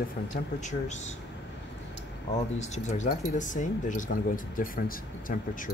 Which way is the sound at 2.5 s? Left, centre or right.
Left.